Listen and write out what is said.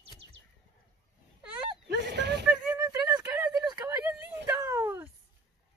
Nos estamos perdiendo entre las caras de los caballos lindos.